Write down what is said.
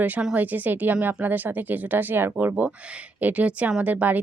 হয়েছে সেটি আমি আপনাদের সাথে কিছুটা শেয়ার করব। এটি হচ্ছে আমাদের বাড়ি।